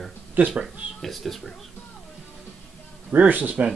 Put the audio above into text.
Disc brakes. Yes, disc brakes. Rear suspension.